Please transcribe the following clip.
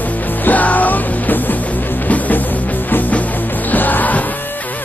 Clown.